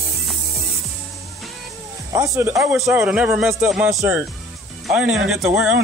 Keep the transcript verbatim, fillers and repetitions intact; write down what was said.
I should. I wish I would have never messed up my shirt. I didn't even get to wear. I don't